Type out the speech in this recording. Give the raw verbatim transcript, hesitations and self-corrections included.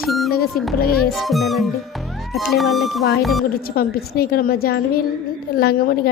చిన్నగా సింపుల్గా చేసుకున్నానండి. అట్లే వాళ్ళకి వాయినం కూడా ఇచ్చి పంపించిన. ఇక్కడ మా జాన్వి లంగవోణి.